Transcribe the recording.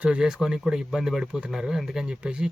So చేసుకొని కూడా ఇబ్బంది పడిపోతున్నారు. అందుకని చెప్పేసి.